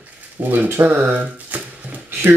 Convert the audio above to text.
will in turn cure.